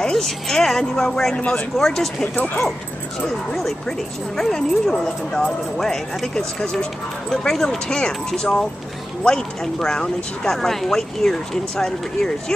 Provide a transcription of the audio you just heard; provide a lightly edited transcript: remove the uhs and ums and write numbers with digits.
And you are wearing the most gorgeous pinto coat. She is really pretty. She's a very unusual looking dog in a way. I think it's because there's very little tan. She's all white and brown, and she's got like white ears inside of her ears.